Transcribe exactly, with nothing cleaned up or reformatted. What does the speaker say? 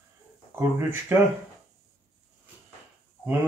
Курдючка мы.